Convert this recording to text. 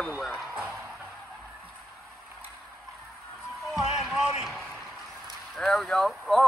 Everywhere. Forehand, Brody. There we go. Oh.